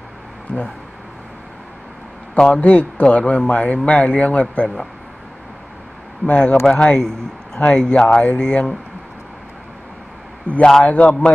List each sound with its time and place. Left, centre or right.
2.3 s a man's voice: centre
6.2 s a man's voice: left
10.5 s a man's voice: left